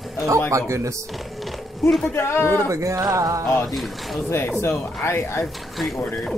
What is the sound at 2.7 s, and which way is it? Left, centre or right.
Music, right.